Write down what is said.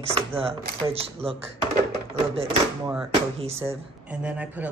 Makes the fridge look a little bit more cohesive. And then I put a